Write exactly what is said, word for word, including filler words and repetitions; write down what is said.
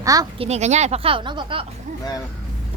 เอ้ากินนี่ก็ง่ายผักเข้าเนาะบอกก็ แม่น.